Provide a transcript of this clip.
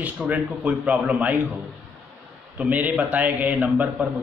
Student को कोई problem आई हो तो मेरे बताए गए नंबर पर।